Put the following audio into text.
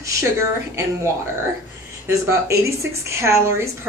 Sugar, and water. There's about 86 calories per.